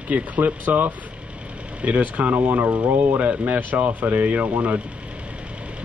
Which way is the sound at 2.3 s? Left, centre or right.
Right.